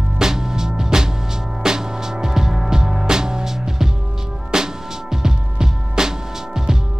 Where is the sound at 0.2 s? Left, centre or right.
Centre.